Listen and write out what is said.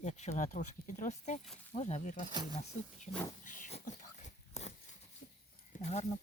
Якщо вона трошки підросте, можна вирвати її на суп чи на борщ. Отак. Гарно.